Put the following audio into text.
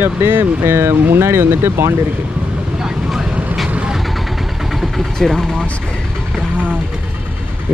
அப்படியே முன்னாடி வந்துட்டு பாண்ட் இருக்குது. குட்டிச்சிரா மாஸ்க்.